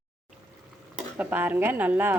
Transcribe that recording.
இப்போ பாருங்கள், நல்லா.